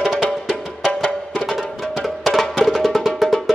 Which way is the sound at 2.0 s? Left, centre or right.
Centre.